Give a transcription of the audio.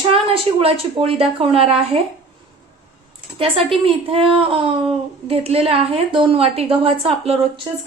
छान अशी गुळाची पोळी दाखवणार आहे. त्यासाठी मी इथे घेतलेलं आहे 2 वाटी गव्हाचं, आपलं रोजचेच.